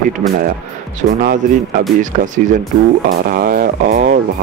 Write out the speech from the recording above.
Hit बनाया। सो नाजरीन, अभी इसका सीज़न 2 आ रहा है और।